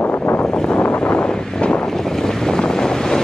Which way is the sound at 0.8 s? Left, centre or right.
Left.